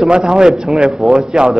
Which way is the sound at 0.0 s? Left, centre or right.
Centre.